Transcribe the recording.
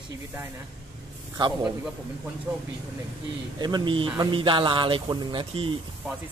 ชีวิตได้นะ ครับผม ก็ถือว่าผมเป็นคนโชคดีคนหนึ่งที่ เอ๊ะมันมีดาราอะไรคนหนึ่งนะที่ ฟอร์ซิ